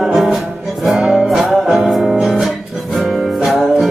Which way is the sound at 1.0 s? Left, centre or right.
Centre.